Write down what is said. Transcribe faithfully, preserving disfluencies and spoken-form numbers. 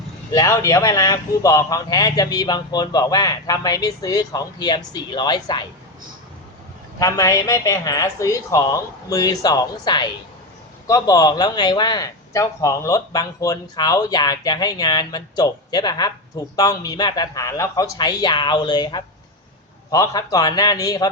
แล้วเดี๋ยวเวลาครูบอกของแท้จะมีบางคนบอกว่าทำไมไม่ซื้อของเทียมสี่ร้อยใส่ ทำไมไม่ไปหาซื้อของมือสองใส่ ก็บอกแล้วไงว่าเจ้าของรถบางคนเขาอยากจะให้งานมันจบใช่ป่ะครับถูกต้องมีมาตรฐานแล้วเขาใช้ยาวเลยครับ เพราะครับก่อนหน้านี้เขา